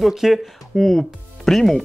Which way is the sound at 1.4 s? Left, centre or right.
Centre.